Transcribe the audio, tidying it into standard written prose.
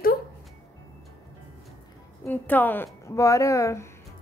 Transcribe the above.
Então, bora.